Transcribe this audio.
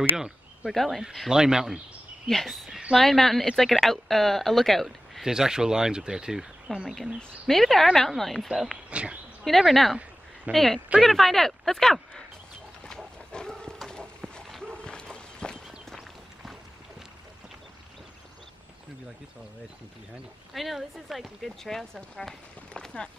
Where are we going? We're going. Lion Mountain. Yes. Lion Mountain. It's like a lookout. There's actual lions up there too. Oh my goodness. Maybe there are mountain lions though. Yeah. You never know. No, anyway, we're going to find out. Let's go. It's going to be like this all the way. It's going to be handy. I know, this is a good trail so far. It's not